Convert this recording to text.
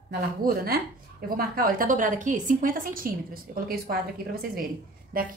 Na largura, né? Eu vou marcar, olha, ele tá dobrado aqui 50 centímetros. Eu coloquei o esquadro aqui pra vocês verem. Daqui.